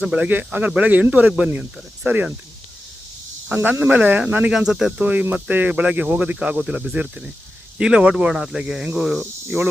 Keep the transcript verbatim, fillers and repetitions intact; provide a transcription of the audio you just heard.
ಬೆಳಗ್ಗೆ ಹಾಗಾದ್ರೆ ಬೆಳಗ್ಗೆ ಎಂಟುವರೆಗೆ ಬನ್ನಿ ಅಂತಾರೆ. ಸರಿ ಅಂತೀನಿ. ಹಂಗೆ ಅಂದಮೇಲೆ ನನಗೆ ಅನ್ಸುತ್ತೆ, ತೋ ಈ ಮತ್ತೆ ಬೆಳಗ್ಗೆ ಹೋಗೋದಕ್ಕೆ ಆಗೋದಿಲ್ಲ, ಬ್ಯುಸಿ ಇರ್ತೀನಿ, ಈಗಲೇ ಹೊರಟ್ಬಿಡೋಣ ಅತ್ಲಾಗೆ, ಹೆಂಗೂ ಏಳು.